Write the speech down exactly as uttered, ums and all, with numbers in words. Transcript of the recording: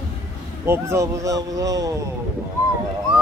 哦，不错不错不错。